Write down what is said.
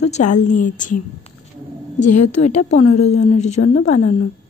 চাল নিয়েছি, যেহেতু এটা 15 জনের জন্য বানানো।